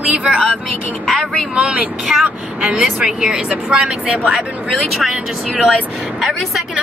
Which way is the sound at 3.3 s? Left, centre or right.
Right.